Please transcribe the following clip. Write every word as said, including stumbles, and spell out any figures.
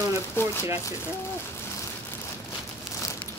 On the porch, and I said, oh.